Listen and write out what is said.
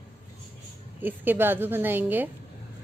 इसके बाजू बनाएंगे।